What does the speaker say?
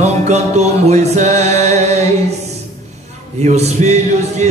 Cantou Moisés e os filhos de